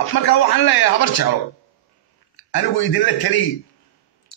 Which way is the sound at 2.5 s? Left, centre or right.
Left.